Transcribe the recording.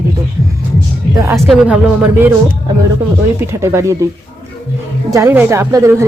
দিত। তো আজকে আমি ভাবলাম আমার মেয়েরও আমি ওইরকম ওই পিঠাটাই বানিয়ে দিই। জানি না এটা আপনাদের ওখানে।